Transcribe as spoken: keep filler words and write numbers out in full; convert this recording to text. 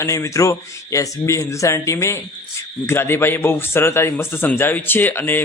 અને મિત્રો, એસબી હિન્દુસ્તાન ટીમે રાધેભાઈએ બહુ સરળતાથી મસ્ત સમજાવ્યું છે અને.